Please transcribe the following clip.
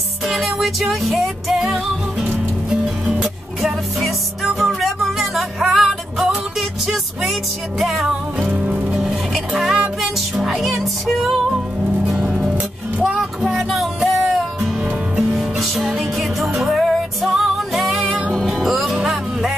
Standing with your head down, got a fist of a rebel and a heart of gold, it just weights you down. And I've been trying to walk right on up, trying to get the words on out of my mouth.